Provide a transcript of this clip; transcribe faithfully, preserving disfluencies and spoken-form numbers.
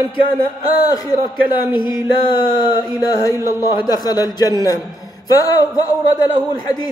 كان آخر كلامه لا إله إلا الله دخل الجنة. فأورد له الحديث.